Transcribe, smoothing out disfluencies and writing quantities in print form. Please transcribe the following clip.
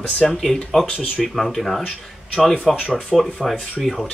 Number 78 Oxford Street, Mountain Ash, Charlie Foxtrot 45 3 Hotel.